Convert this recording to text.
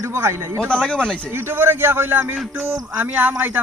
ইউটিউবও খাইলাই। ও, তার লাগিও বানাইছে। ইউটিউবরে গিয়া কইলাম, "ইউটিউব, আমি আম খাইতাম।"